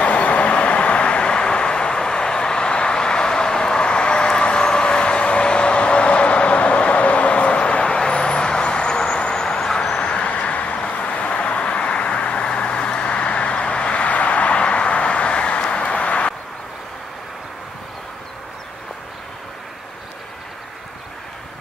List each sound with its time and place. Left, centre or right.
0.0 s vehicle: left; by 9.9 s centre
9.9 s vehicle: left